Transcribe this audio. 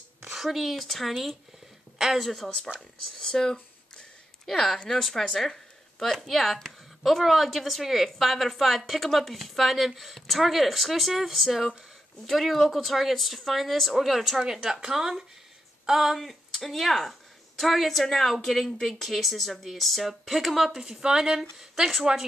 Pretty tiny, as with all Spartans. So, yeah, no surprise there. But, yeah, overall, I give this figure a 5 out of 5. Pick him up if you find him. Target exclusive, so go to your local Targets to find this, or go to Target.com. And yeah, Targets are now getting big cases of these, so pick them up if you find them. Thanks for watching.